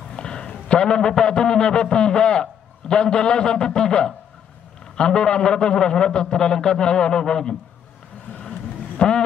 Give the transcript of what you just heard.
Calon bupati Ninebe 3, yang jelas nanti 3. Ambil ramgaraka surat-surat tidak lengkapnya, ayo, ayo, bagi. Tiga.